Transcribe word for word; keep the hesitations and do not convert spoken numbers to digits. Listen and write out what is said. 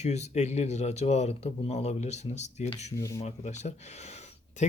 iki yüz elli lira civarında bunu alabilirsiniz diye düşünüyorum arkadaşlar. Tek